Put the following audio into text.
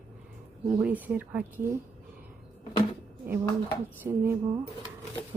মরিচের ফাঁকি এবং হচ্ছে নেব।